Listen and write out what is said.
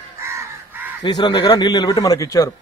శ్రీశైలం దగ్గర నీళ్లు నిలబెట్టి మనకి ఇచ్చారు.